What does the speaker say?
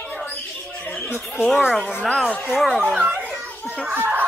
Four of them now, four of them.